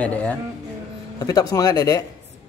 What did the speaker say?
Ya, Dek ya. Tapi tetap semangat ya, Dek.